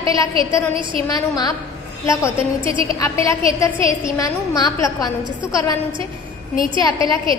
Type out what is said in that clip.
આપેલા ખેતરોની સીમાનું માપ લખો. તો નીચે જે આપેલા ખેતર છે એ સીમાનું માપ લખવાનું છે. શું કરવાનું છે? નીચે આપેલા ખેતર.